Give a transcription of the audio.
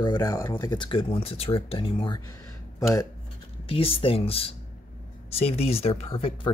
Throw it out. I don't think it's good once it's ripped anymore. But these things, save these, they're perfect for